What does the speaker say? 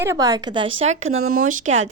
Merhaba arkadaşlar, kanalıma hoş geldiniz.